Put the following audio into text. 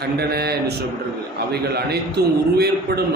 கண்டன என்று சொல்லப்பட்டிருக்கு. அவைகள் அனைத்தும் உருவேற்படும்.